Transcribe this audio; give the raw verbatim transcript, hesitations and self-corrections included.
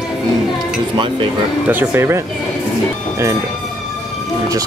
Mm, it's my favorite. That's your favorite? Mm-hmm. And you're just